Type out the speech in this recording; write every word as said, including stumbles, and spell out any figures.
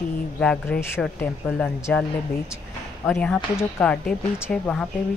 वाघ्रेश्वर temple, अंजाले बीच। और यहाँ पे जो कार्डे बीच है वहाँ पे भी।